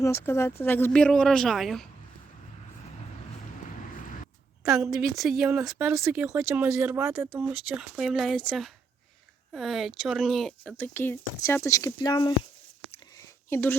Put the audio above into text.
Можна сказати так, збір урожаю. Так, дивіться, є у нас персики, хочемо зірвати, тому що появляються чорні такі цяточки, плями. І дуже